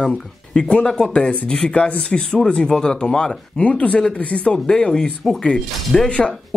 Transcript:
E quando acontece de ficar essas fissuras em volta da tomada, muitos eletricistas odeiam isso, porque deixa